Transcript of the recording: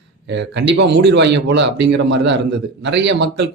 கண்டிப்பாக மூடிடுவாங்க போல அப்படிங்கிற மாதிரி தான் இருந்தது. நிறைய மக்கள்.